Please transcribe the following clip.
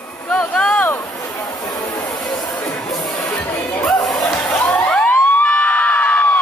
Go, go!